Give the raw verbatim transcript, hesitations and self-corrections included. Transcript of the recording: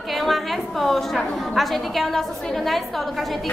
Quer uma resposta. A gente quer os nossos filhos na escola, que a gente